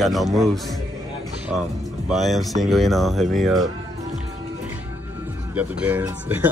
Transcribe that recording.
Got no moves. But I am single, you know, hit me up. Got the bands.